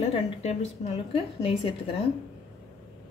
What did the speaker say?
2 table spoon அளவுக்கு நெய் சேர்த்துக்கிறேன்.